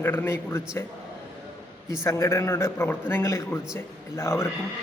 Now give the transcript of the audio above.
സംഘടനയെക്കുറിച്ച്, ഈ സംഘടനയുടെ പ്രവർത്തനങ്ങളെക്കുറിച്ച് എല്ലാവർക്കും.